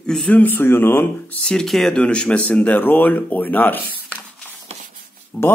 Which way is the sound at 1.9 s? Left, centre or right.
Centre.